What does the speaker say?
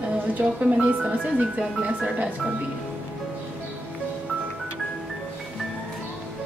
चौक पे मैंने इस तरह से zigzag less attach कर दी है।